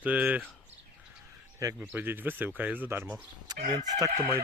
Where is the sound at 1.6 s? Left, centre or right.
Right.